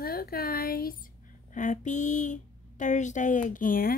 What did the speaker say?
Hello guys, happy Thursday again.